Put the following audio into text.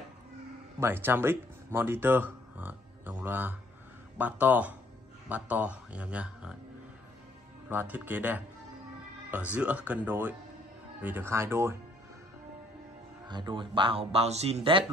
700X monitor, dòng loa bát to, bát to anh em nha. Loa thiết kế đẹp, ở giữa cân đối vì được hai đôi, bao zin đét.